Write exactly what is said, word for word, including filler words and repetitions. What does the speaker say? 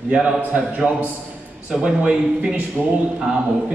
The adults have jobs. So when we finish school um, or